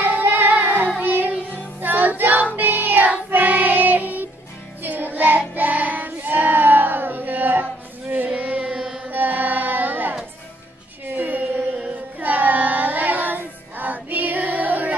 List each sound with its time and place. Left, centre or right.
0.0 s child singing: right
1.8 s music: right
2.5 s child singing: right
4.8 s music: right
5.5 s child singing: right
7.6 s a sound: right
8.4 s carnatic music: right
8.7 s carnatic music: centre
9.1 s child singing: right